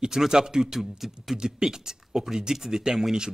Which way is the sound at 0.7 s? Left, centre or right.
Centre.